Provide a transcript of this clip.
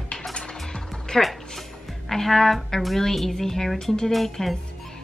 Correct. I have a really easy hair routine today because